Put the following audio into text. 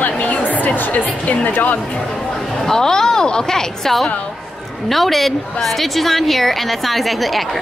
Let me use Stitch is in the dog. Oh, okay. So, noted, Stitch is on here, and that's not exactly accurate.